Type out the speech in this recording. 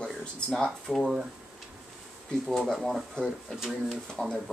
Players. It's not for people that want to put a green roof on their